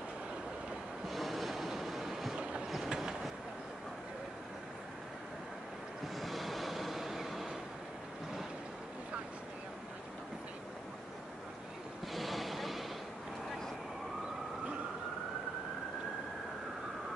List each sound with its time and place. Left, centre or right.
1.0 s train: centre
2.3 s train: right
6.1 s train: centre
12.1 s vehicle: centre